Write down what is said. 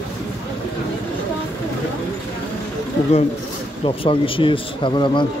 Bugün 90 kişiyiz hemen hemen.